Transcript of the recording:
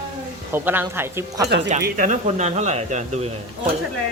ผมกำลังถ่ายคลิปความทรงจำ 30 วิอาจารย์ต้องคนนานเท่าไหร่อาจารย์ดูยังไง โอ้ยเสร็จแล้ว